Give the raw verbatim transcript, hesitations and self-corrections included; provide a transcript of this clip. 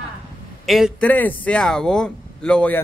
El treceavo lo voy a